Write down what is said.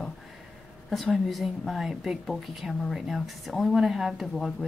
That's why I'm using my big bulky camera right now, because it's the only one I have to vlog with.